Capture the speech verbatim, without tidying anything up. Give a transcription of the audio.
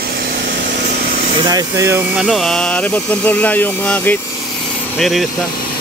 Inayos na yung ano, ah, remote control na yung ah, gate. May release na.